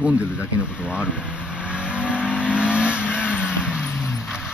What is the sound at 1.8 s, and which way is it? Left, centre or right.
Vehicle, right.